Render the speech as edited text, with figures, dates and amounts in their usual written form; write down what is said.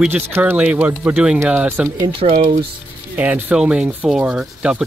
We just currently, we're doing some intros and filming for Dovecote